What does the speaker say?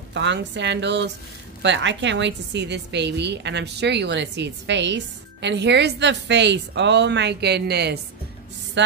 Thong sandals. But I can't wait to see this baby, and I'm sure you want to see its face. And here's the face. Oh my goodness.